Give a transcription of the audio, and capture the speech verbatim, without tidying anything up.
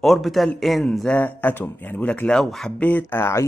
orbital in the atom. يعني بيقول لك لو حبيت أعيد.